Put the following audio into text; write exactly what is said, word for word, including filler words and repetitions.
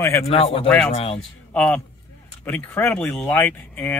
Only had three or four Not with those rounds. rounds. Um, but incredibly light and.